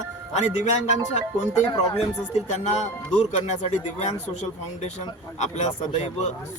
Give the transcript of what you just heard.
आणि दिव्यांगांच्या कोणतेही प्रॉब्लेम्स असतील त्यांना दूर करण्यासाठी दिव्यांग सोशल फाउंडेशन आपल्या सदैव.